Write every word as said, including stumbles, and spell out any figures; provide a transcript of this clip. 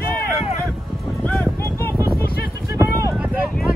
Faut se coucher sur ces ballons.